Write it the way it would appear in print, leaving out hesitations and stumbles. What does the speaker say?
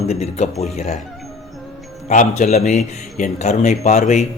வந்து நிற்கப் போகிறாய். ஆம் செல்லமே, என் கருணை பார்வை.